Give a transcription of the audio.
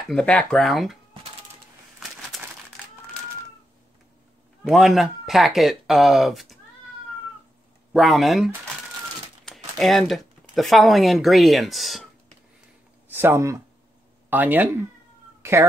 In the background, one packet of ramen, and the following ingredients: some onion, carrot.